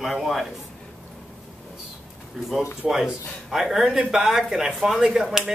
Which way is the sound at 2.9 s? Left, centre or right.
Centre.